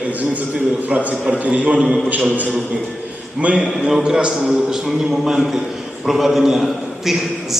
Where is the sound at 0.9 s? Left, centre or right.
Right.